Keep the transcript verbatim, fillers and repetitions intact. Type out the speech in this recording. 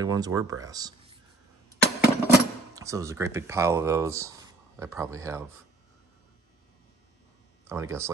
Ones were brass. So there's a great big pile of those. I probably have, I'm gonna guess